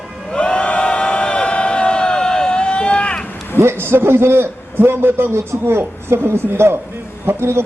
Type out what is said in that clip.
예, 시작하기 전에 구호 한번 딱 외치고 시작하겠습니다. 박근혜 정권.